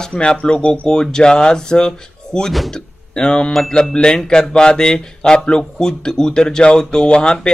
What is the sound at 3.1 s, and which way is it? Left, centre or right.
Mantra, left.